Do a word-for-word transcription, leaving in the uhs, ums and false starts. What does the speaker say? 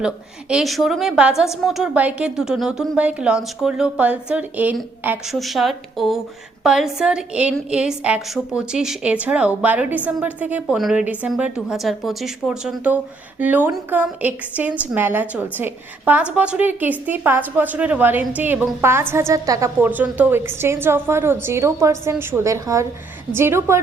এই শোরুমে বাজাজ মোটর বাইকের দুটো নতুন বাইক লঞ্চ করলো, পালসার এন একশো ষাট ও পালসার এন এস একশো পঁচিশ। এছাড়াও বারোই ডিসেম্বর থেকে পনেরোই ডিসেম্বর দু হাজার পঁচিশ পর্যন্ত loan cum exchange মেলা চলছে। পাঁচ বছরের কিস্তি, পাঁচ বছরের ওয়ারেন্টি এবং পাঁচ হাজার টাকা পর্যন্ত এক্সচেঞ্জ অফার ও জিরো পার্সেন্ট সুদের হার, জিরো।